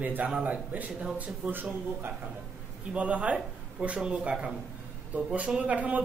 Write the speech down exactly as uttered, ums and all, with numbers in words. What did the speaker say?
জানা লাগবে, সেটা হচ্ছে প্রসঙ্গ কাঠামো। কি বলা হয়? প্রসঙ্গ কাঠামো। তো প্রসঙ্গ কাঠামো।